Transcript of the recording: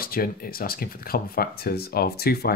It's asking for the common factors of 2, 5,